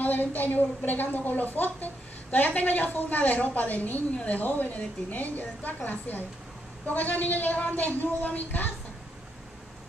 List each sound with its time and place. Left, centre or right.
0.0 s a woman's voice: left